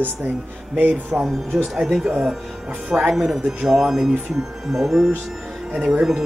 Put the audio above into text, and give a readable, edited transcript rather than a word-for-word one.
This thing made from just, I think, a fragment of the jaw, maybe a few molars, and they were able to